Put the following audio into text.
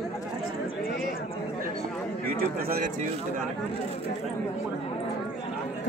YouTube Prasad గారు చేయుతున్నారు.